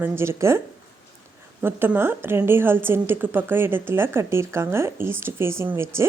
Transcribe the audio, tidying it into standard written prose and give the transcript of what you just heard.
அமைஞ்சிருக்கு. மொத்தமாக 2.25 சென்ட்டுக்கு பக்கம் இடத்துல கட்டியிருக்காங்க, ஈஸ்ட் ஃபேஸிங் வச்சு.